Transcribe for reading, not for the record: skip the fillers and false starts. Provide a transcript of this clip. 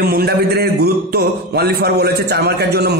মুন্ডা বিদ্রোহের গুরুত্ব only for বলেছে 4 মার্কের জন্য।